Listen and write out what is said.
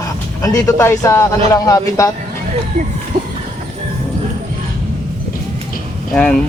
Nandito tayo sa kanilang habitat. Yan.